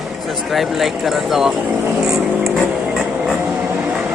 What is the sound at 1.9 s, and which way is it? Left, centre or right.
Vehicle, centre.